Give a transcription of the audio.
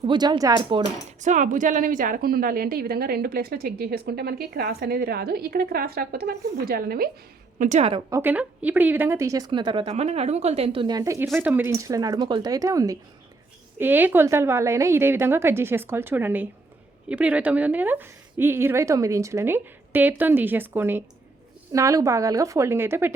భుజాలు జారిపోవడం. సో ఆ భుజాలు అనేవి జారకుండా ఉండాలి అంటే ఈ విధంగా రెండు ప్లేస్లో చెక్ చేసేసుకుంటే మనకి క్రాస్ అనేది రాదు. ఇక్కడ క్రాస్ రాకపోతే మనకి భుజాలు అనేవి జారవు. ఓకేనా? ఇప్పుడు ఈ విధంగా తీసేసుకున్న తర్వాత మన నడుము కొలత ఎంత ఉంది అంటే 29 ఇంచుల నడుము కొలత అయితే ఉంది. ఏ కొలతల వాళ్ళైనా ఇదే విధంగా కట్ చేసేసుకోవాలి. చూడండి, ఇప్పుడు 29 ఉంది కదా, ఈ 29 ఇంచులని టేప్తో తీసేసుకొని 4 భాగాలుగా ఫోల్డింగ్ అయితే.